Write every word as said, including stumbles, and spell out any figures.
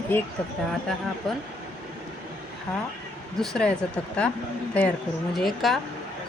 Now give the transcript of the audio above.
एक तक्ता. आता हा आपण हा दुसरा याचा तक्ता तयार करू. म्हणजे एका.